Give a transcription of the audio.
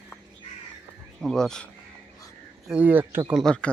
আবার এই একটা কলার।